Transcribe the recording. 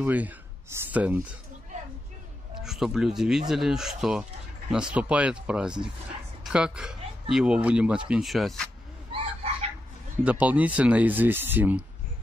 Стенд, чтобы люди видели, что наступает праздник. Как его будем отмечать? Дополнительно известим.